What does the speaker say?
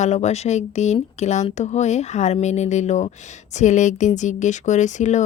ভালোবাসা একদিন ক্লান্ত হয়ে হার মেনে নিল। ছেলে একদিন জিজ্ঞেস করেছিল,